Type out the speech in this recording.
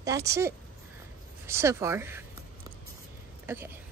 That's it so far. Okay.